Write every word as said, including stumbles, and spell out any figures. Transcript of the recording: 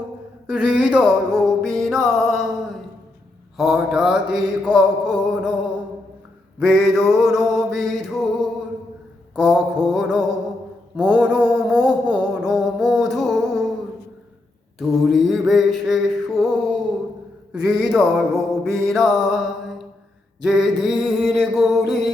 হৃদয় বীণায়। হঠাৎই কখনো বেদন বিধুর, কখনো মনমোহন মধুর, তুলিবে সে সুর হৃদয় বীণায়। যে দিনগুলি।